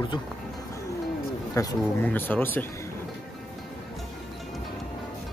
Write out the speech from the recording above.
ورځو، تاسو مونږ سره اوسئ.